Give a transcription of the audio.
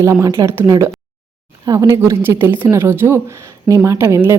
ఇలా మాట్లాడుతున్నాడు. అవని గురించి తెలిసిన రోజు నీ మాట వినలేదు.